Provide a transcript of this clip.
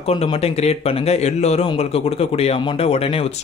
Account மட்டும் create பண்ணுங்க. எல்லோரும் உங்களுக்கு கொடுக்கக்கூடிய அமௌண்ட்டை உடனே.